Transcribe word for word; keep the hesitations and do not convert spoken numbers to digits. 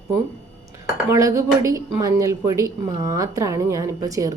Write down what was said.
ഉപ്പും മുളക് പൊടി, മഞ്ഞൾപ്പൊടി മാത്രമാണ് ഞാനിപ്പോൾ ചേർത്ത്.